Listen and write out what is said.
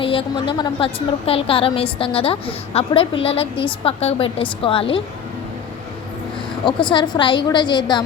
వేయకముందే మనం పచ్చిమిరపకాయలు కారం వేస్తాం కదా, అప్పుడే పిల్లలకు తీసి పక్కకు పెట్టేసుకోవాలి. ఒకసారి ఫ్రై కూడా చేద్దాం.